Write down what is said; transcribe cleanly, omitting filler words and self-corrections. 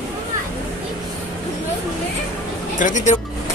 Kratite.